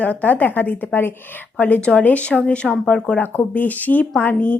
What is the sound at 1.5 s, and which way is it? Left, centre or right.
A woman's voice, left.